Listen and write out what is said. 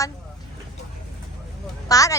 ป๊าด